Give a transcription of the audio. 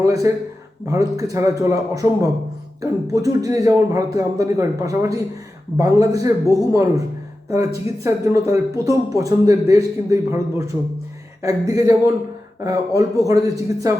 বাংলাদেশের ভারতকে ছাড়া চলা অসম্ভব, কারণ প্রচুর জিনিস যেমন ভারত থেকে আমদানি করেন, পাশাপাশি বাংলাদেশের বহু মানুষ তারা চিকিৎসার জন্য তাদের প্রথম পছন্দের দেশ কিন্তু এই ভারতবর্ষ। একদিকে যেমন অল্প খরচে চিকিৎসা।